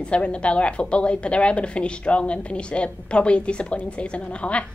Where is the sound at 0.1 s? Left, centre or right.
Left.